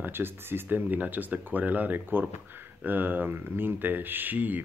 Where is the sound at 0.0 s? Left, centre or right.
Right.